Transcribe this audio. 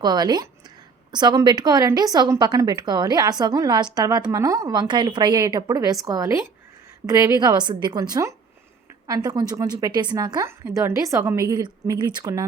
సగం పెట్టుకోవాలండి, సగం పక్కన పెట్టుకోవాలి. ఆ సగం లాస్ట్ తర్వాత మనం వంకాయలు ఫ్రై అయ్యేటప్పుడు వేసుకోవాలి. గ్రేవీగా వస్తుంది కొంచెం. అంత కొంచెం కొంచెం పెట్టేసినాక ఇదండి సగం మిగిలించుకున్నాను.